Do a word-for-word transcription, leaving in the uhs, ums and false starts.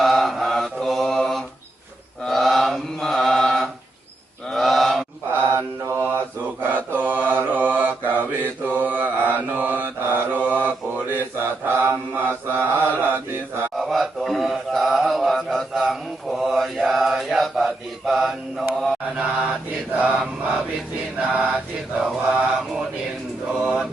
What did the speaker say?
หะโต สัมมา สัมปันโนสุขโตโลกวิทูอนุตตรโรปุริสธรรมสารติสาวโตสาวกสังโฆยายปฏิปันโนนาทิธรรมวิธินาทิตวามุนินโท